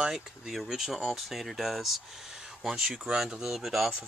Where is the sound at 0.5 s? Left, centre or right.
Centre.